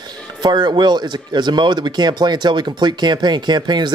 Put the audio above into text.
Fire at will is a mode that we can't play until we complete campaign. Campaign is